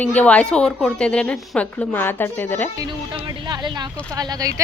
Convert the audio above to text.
ಹಿಂಗೆ voice over ಕೊಡ್ತಾಯಿದ್ರೆ ನನ್ನ ಮಕ್ಕಳು ಮಾತಾಡ್ತಾ ಇದ್ದಾರೆ. ಇನ್ನು ಊಟ ಮಾಡಿಲ್ಲ, ಅಲ್ಲೇ 4:15 ಆಗೈತೆ.